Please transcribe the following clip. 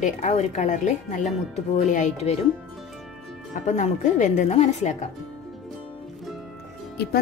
ആ ഒരു കളറിൽ നല്ല മുത്തുപോലെ ആയിട്ട് വരും. അപ്പം നമുക്ക് വെന്തെന്ന് മനസ്സിലാക്കാം. ഇപ്പം.